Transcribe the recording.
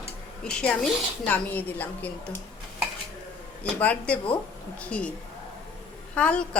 পিষে আমি নামিয়ে দিলাম কিন্তু। এবার দেব ঘি, হালকা।